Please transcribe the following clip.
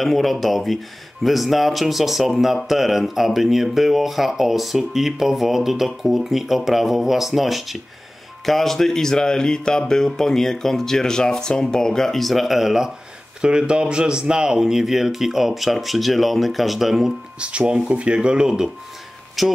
Rodowi wyznaczył z osobna teren, aby nie było chaosu i powodu do kłótni o prawo własności. Każdy Izraelita był poniekąd dzierżawcą Boga Izraela, który dobrze znał niewielki obszar przydzielony każdemu z członków jego ludu. Czuł